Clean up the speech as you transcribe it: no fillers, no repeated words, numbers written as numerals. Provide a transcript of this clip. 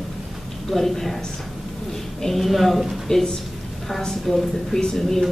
Bloody past. And you know, it's possible that the priest in Leo